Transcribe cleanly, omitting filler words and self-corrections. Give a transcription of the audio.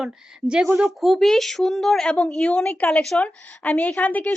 যেগুলো খুবই সুন্দর এবং ইউনিক কালেকশন। আমি এখান থেকে।